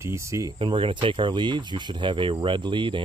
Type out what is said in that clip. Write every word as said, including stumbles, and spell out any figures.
D C. Then we're gonna take our leads. You should have a red lead.